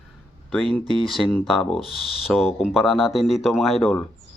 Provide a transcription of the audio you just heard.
20 centavos. So kumpara natin dito, mga idol.